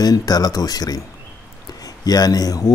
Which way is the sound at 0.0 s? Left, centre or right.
Left.